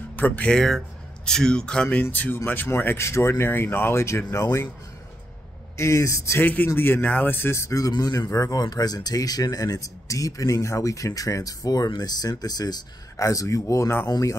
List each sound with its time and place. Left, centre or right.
0.1 s speech: left
0.5 s speech: centre
2.0 s speech: left
5.8 s speech: left
6.4 s speech: left
7.8 s speech: left